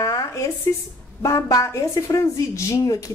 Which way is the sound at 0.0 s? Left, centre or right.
Left.